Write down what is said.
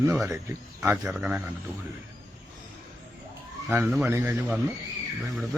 ഇന്ന് വരയ്ക്കും ആ ചെറുക്കനെ കണ്ടിട്ട് പോലുമില്ല. ഞാനിന്ന് പണിയും കഴിഞ്ഞ് വന്ന് ഇവിടുത്തെ.